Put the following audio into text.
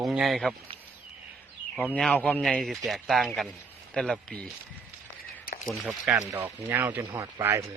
งใหญ่ครับ ความยาวความใหญ่สิแตกต่างกัน แต่ละปี คนครับก้านดอกยาวจนหอดปลายพุ่น